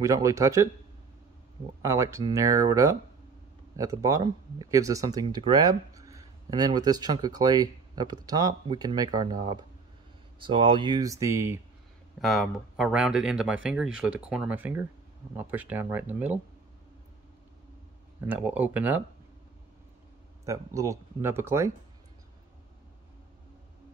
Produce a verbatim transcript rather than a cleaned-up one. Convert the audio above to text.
We don't really touch it. I like to narrow it up at the bottom. It gives us something to grab. And then with this chunk of clay up at the top, we can make our knob. So I'll use the um, a rounded end of my finger, usually the corner of my finger. And I'll push down right in the middle. And that will open up that little nub of clay.